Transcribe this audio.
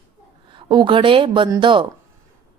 उघडे बंद.